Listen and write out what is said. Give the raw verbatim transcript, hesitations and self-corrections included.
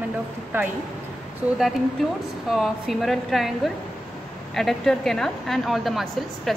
Of the thigh. So that includes uh, femoral triangle, adductor canal and all the muscles present.